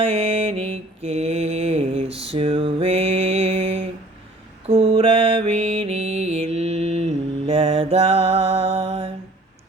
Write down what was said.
എനിക്കേശുവേ കുറവിനിയില്ലതാ.